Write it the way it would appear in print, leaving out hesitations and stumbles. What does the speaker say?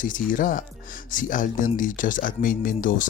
Masisira. Si Alden Richards at Maine Mendoza.